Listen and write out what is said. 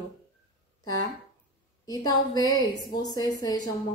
tá? E talvez você seja uma